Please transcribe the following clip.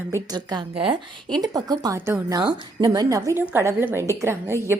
நம்பிட்டு இருக்காங்க. இந்த பக்கம் பார்த்தோம்னா நம்ம நவீனும் கடவுளை வேண்டிக்கிறாங்க.